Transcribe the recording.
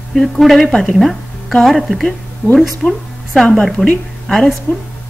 இது கூடவே பார்த்தீங்கன்னா காரத்துக்கு 1 ஸ்பூன் சாம்பார் பொடி, அரை ஸ்பூன்